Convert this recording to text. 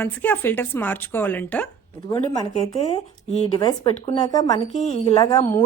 మంత్స్కి ఆ ఫిల్టర్స్ మార్చుకోవాలంట. ఇదిగోండి, మనకైతే ఈ డివైస్ పెట్టుకున్నాక మనకి ఇలాగా 3